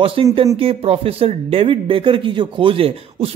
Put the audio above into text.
Washington के professor David baker की जो खोज है।